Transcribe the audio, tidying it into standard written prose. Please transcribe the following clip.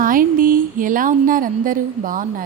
Hi అండి, ఎలా ఉన్నారు అందరూ? బాగున్నారు?